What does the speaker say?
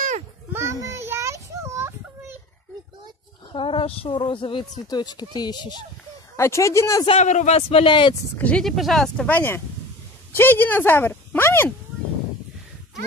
Мама, я ищу розовые цветочки. Хорошо, розовые цветочки ты ищешь. А что динозавр у вас валяется? Скажите, пожалуйста, Ваня. Чей динозавр? Мамин?